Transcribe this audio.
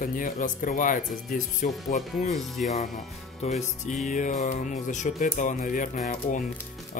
Не раскрывается, здесь все вплотную сделано. То есть и ну, за счет этого, наверное, он